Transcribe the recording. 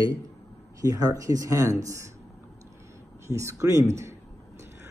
He hurt his hands. He screamed.